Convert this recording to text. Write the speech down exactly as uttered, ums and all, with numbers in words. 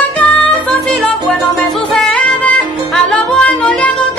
Caso si lo bueno me sucede, a lo bueno le hago.